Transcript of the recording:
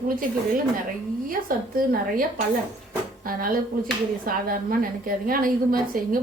புளிச்சக்கீரையில் நிறைய சத்து, நிறைய பலன். அதனால் புளிச்சக்கீரையை சாதாரணமாக நினைக்காதீங்க. ஆனால் இது மாதிரி செய்யுங்க.